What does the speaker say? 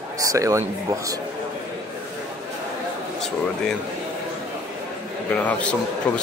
Citylink bus. That's what we're doing. We're going to have some probably.